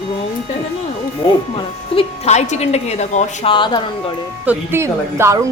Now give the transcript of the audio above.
রংটা যেন তুমি থাই চিকেনটা খেয়ে দেখো, অসাধারণ করে, সত্যি দারুণ।